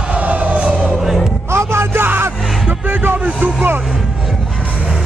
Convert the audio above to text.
Oh my God! The big homie's too booked.